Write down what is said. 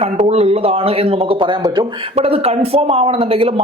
കൺട്രോളിലുള്ളതാണ് എന്ന് നമുക്ക് പറയാൻ പറ്റും. ബട്ട് അത് കൺഫേം ആവണമെന്നുണ്ടെങ്കിൽ